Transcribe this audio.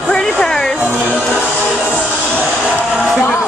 Pretty Paris.